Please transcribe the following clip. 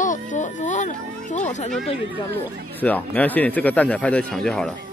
左我传说对决比较弱。是啊，没关系，你这个蛋仔派对抢就好了。